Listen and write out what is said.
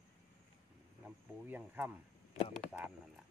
นำปู่เวียงคำ ครับ อยู่ศาลนั่นล่ะ